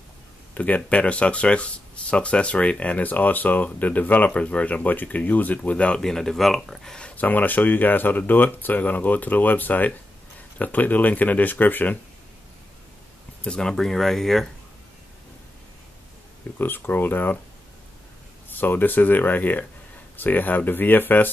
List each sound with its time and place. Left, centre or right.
0.6 s speech: left
13.4 s speech: centre
16.5 s speech: left
18.6 s speech: left